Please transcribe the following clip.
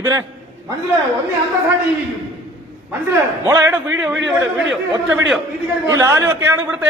പിന്നെ മനസ്സിലായോ? ഒന്നേ അന്തസ്സായിട്ട് ജീവിക്കും. മനസ്സിലായോ? മോളെ, video video video, ഒറ്റ വീഡിയോ. ഈ ലാലു ഒക്കെയാണ് ഇവിടുത്തെ.